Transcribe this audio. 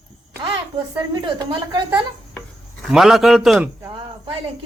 हा, टोसर मीठ होतं, मला कळतं ना. मला कळतं. हा, पाहिलं.